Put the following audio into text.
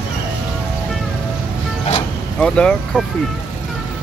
Order coffee.